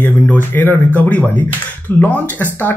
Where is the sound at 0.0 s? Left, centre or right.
Left.